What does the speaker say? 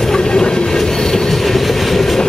(no speech)